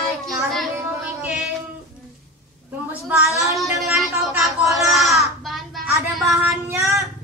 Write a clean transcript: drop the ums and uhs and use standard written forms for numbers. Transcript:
Kami mau bikin tembus balon dengan Coca-Cola. Ada bahannya.